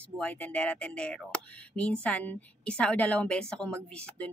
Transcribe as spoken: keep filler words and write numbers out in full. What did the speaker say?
Buhay Tendera Tendero. Minsan, isa o dalawang beses ako mag-visit doon.